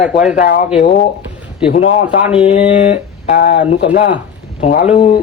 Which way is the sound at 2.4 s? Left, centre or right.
Left.